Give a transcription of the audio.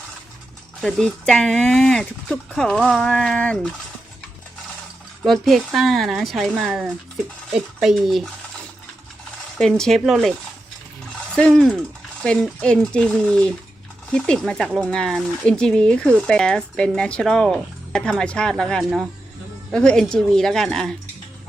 สวัสดีจ้า ทุกๆคน รถเพียกต้านะ ใช้มา 11 ปี เป็นเชฟโรเลต ซึ่งเป็น NGV ที่ติดมาจากโรงงาน NGV ก็คือเป็น natural ธรรมชาติแล้วกันเนาะ ก็คือ NGV แล้วกันอะ